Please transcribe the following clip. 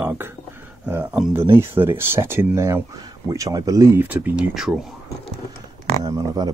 Underneath that it's set in now, which I believe to be neutral. And I've had a